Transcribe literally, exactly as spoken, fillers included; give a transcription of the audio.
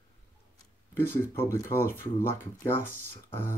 This is probably caused through lack of gas.